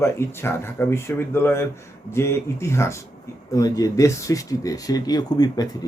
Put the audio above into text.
বা ইচ্ছা, ঢাকা বিশ্ববিদ্যালয়ের যে ইতিহাস, যে দেশ সৃষ্টিতে, সেটিও খুবই প্যাথেটিক।